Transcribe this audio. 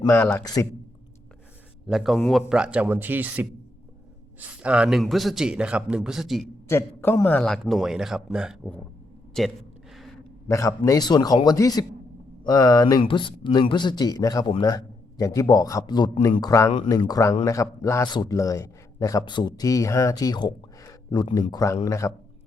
มาหลัก 10 แล้วก็งวดประจำวันที่ 10 1พฤศจินะครับ1พฤศจิ7ก็มาหลักหน่วยนะครับนะโอ้โห7นะครับในส่วนของวันที่10 1พฤศจินะครับผมนะอย่างที่บอกครับหลุด 1 ครั้ง 1 ครั้งนะครับล่าสุดเลยนะครับสูตรที่ 5 ที่ 6 หลุด 1 ครั้งนะครับ